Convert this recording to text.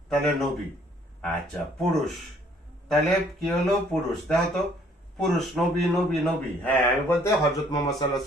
তাহলে নবী। আচ্ছা, পুরুষ, তাহলে কি হলো? পুরুষ। দেখো তো, পুরুষ, নবী, নবী, নবী। হ্যাঁ, আমি বলতে হযরত মুহাম্মদ সাল্লাল্লাহু।